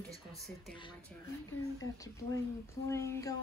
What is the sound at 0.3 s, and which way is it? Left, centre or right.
A child's voice, centre.